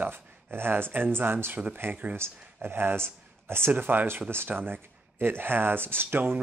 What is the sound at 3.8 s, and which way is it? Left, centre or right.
Speech, right.